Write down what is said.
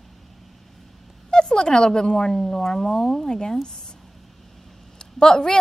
That's looking a little bit more normal, I guess. But really,